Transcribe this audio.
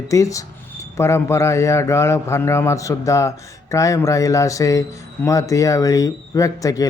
तीच परंपरा या गाळप हंगामातसुद्धा कायम राहील, असे मत यावेळी व्यक्त केले.